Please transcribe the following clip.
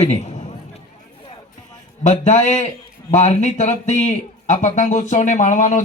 નહીં, બધાએ બહારની તરફથી આ પતંગોત્સવને માણવાનો.